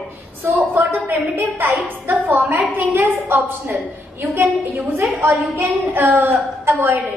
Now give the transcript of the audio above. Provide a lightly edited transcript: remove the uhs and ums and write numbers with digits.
So for the primitive types, the format thing is optional. You can use it or you can avoid it.